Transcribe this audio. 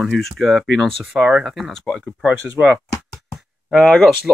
Who's been on safari. I think that's quite a good price as well. I got lots